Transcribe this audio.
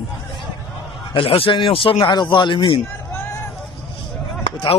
الحسين ينصرنا على الظالمين.